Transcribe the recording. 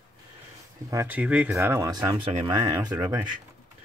You buy a TV because I don't want a Samsung in my house, they're rubbish.